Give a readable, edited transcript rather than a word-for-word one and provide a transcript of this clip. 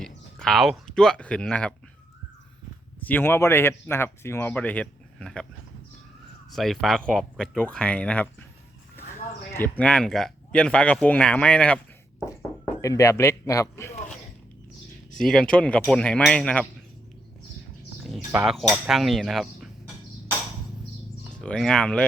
ขาวจั่วขึ้นนะครับ สีหัวบ่ได้เฮ็ดนะครับ สีหัวบ่ได้เฮ็ดนะครับ ใส่ฝาขอบกระจกให้นะครับ เก็บงานก็เปลี่ยนฝากระโปรงหนาไหมนะครับ เป็นแบบเล็กนะครับ สีกันชนกับพ่นให้ไหมนะครับ นี่ฝาขอบทางนี้นะครับ สวยงามเลย